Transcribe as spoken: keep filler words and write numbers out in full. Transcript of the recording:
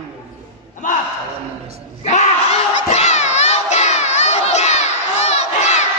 Calon.